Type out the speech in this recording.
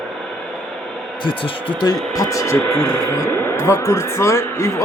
Ty, coś tutaj, patrzcie, kurwa. Dwa kurcory i w